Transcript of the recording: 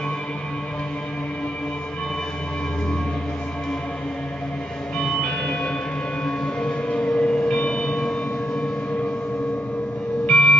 (no speech)